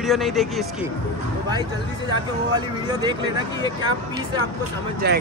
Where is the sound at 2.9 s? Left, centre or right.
Centre.